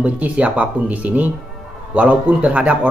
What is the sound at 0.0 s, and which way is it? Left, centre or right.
A man's voice, right.